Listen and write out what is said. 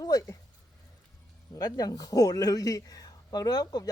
ด้วย งัดอย่างโหดเลยเมื่อกี้ฝากด้วยครับกบ